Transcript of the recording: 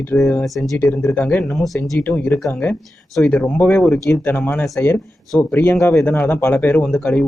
செஞ்சிட்டு இருந்திருக்காங்க, இன்னமும் செஞ்சிட்டும் இருக்காங்க. ஸோ இது ரொம்பவே ஒரு கீழ்த்தனமான செயல். ஸோ பிரியங்காவை இதனால தான் பல பேரும் வந்து கழுவி.